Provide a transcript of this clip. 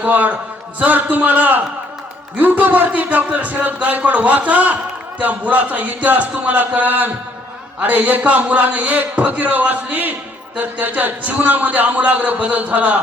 गायकवाड. जर तुम्हाला युट्यूबवरती डॉक्टर शरद गायकवाड वाचा, त्या मुलाचा इतिहास तुम्हाला कळेल. अरे, एका मुलाने एक फकीर वाचली तर त्याच्या जीवनामध्ये आमूलाग्र बदल झाला.